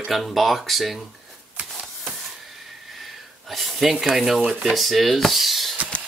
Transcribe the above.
Unboxing. I think I know what this is.